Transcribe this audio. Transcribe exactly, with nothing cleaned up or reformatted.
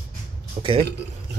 Okay.